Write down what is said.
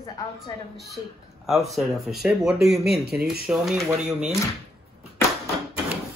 The outside of a shape. Outside of a shape? What do you mean? Can you show me what do you mean?